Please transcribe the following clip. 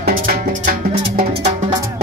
(no speech)